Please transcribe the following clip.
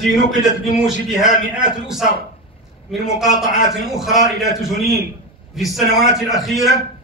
نقلت بموجبها مئات الأسر من مقاطعات أخرى إلى توجونين في السنوات الأخيرة.